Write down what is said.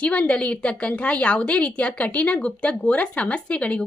ಜೀವನದಲ್ಲಿ ಇರ್ತಕ್ಕಂತಹ ಯಾವುದೇ ರೀತಿಯ ಕಠಿಣ ಗುಪ್ತ ಘೋರ ಸಮಸ್ಯೆಗಳಿಗೂ.